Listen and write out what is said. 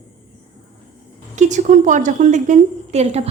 কিছুক্ষণ পর যখন দেখবেন তেলটা